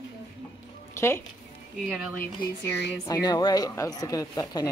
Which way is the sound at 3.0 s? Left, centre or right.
Centre.